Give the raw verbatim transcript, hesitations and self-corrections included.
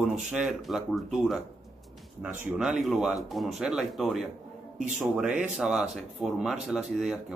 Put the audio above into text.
Conocer la cultura nacional y global, conocer la historia y sobre esa base formarse las ideas que